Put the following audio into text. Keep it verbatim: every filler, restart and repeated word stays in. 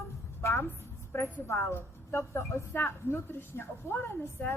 Бамс, спрацювало. Тобто ось ця внутрішня опора на себе.